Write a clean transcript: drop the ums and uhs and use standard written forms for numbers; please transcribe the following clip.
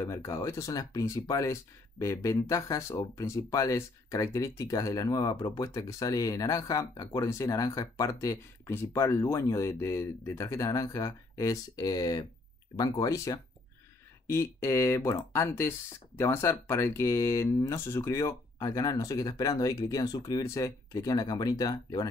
De mercado. Estas son las principales ventajas o principales características de la nueva propuesta que sale Naranja. Acuérdense, Naranja es parte, principal dueño de Tarjeta Naranja es Banco Galicia. Y bueno, antes de avanzar, para el que no se suscribió al canal, no sé qué está esperando ahí, cliquen en suscribirse, cliquen en la campanita, le van a